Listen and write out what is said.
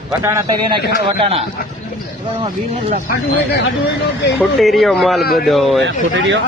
વટાણા તરીના કિલો વટાણા. ખૂટી રહ્યો માલ બધો હવે. ખૂટી રહ્યો.